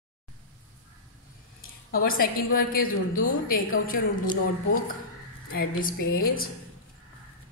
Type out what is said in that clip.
Our second work is Urdu. Take out your Urdu notebook at this page.